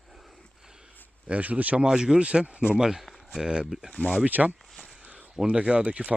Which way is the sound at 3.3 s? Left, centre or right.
Right.